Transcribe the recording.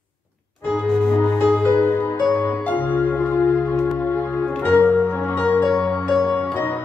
(no speech)